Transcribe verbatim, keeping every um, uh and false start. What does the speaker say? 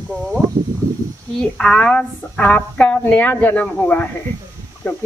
को कि आज आपका नया जन्म हुआ है, क्योंकि।